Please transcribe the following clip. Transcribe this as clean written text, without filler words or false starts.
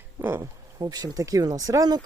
Ну, в общем, такий у нас ранок.